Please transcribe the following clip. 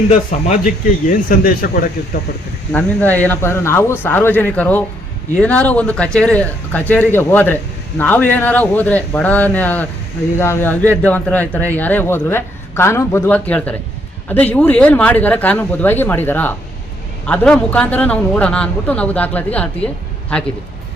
ಸಮಾಜಕ್ಕೆ ಏನು ಸಂದೇಶ ಕೊಡಕ್ಕೆ ಇಷ್ಟಪಡ್ತೀರಿ? ನಮ್ಮಿಂದ ಏನಪ್ಪ ಅಂದ್ರೆ, ನಾವು ಸಾರ್ವಜನಿಕರು ಏನಾರ ಒಂದು ಕಚೇರಿಗೆ ಹೋದರೆ, ನಾವು ಏನಾರ ಹೋದರೆ, ಬಡ ಈಗ ಅವ್ಯದ್ಯವಂತರ ಇರ್ತಾರೆ, ಯಾರೇ ಹೋದ್ರೂ ಕಾನೂನು ಬದ್ಧವಾಗಿ ಕೇಳ್ತಾರೆ. ಅದೇ ಇವ್ರು ಏನು ಮಾಡಿದ್ದಾರೆ, ಕಾನೂನು ಬದ್ಧವಾಗಿ ಮಾಡಿದಾರಾ, ಅದರ ಮುಖಾಂತರ ನಾವು ನೋಡೋಣ ಅಂದ್ಬಿಟ್ಟು ನಾವು ದಾಖಲಾತಿಗೆ ಆರ್ತಿಗೆ ಹಾಕಿದ್ವಿ.